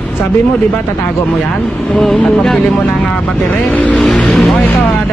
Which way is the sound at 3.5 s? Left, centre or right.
Left.